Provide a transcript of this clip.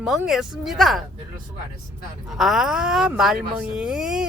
멍했습니다. 별로 수고 안 했습니다. 하는 얘기. 아, 말멍이.